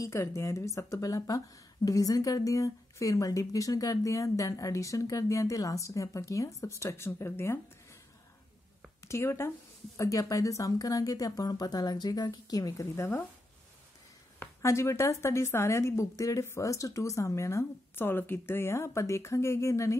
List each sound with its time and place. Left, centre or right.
0.0 s a woman's voice: left
9.0 s speech: left
9.9 s speech: left
14.6 s a woman's voice: left